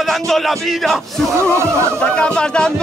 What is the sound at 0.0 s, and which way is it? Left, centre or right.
Music, centre.